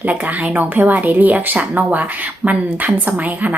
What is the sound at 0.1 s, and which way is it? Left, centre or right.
Speech, right.